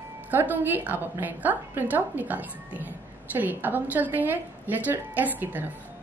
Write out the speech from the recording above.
कर दूंगी, आप अपना इनका प्रिंट आउट निकाल सकते हैं। चलिए अब हम चलते हैं लेटर एस की तरफ।